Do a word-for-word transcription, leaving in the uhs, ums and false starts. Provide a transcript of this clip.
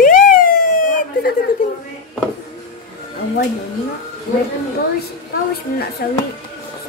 Away na. Pawis, pawis mo na sawi.